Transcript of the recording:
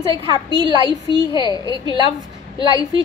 एक happy life ही है, एक लव लाइफ ही।